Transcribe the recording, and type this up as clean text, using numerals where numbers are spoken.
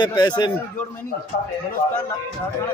پیسے۔ جوڑ میں نہیں، بلوچستان۔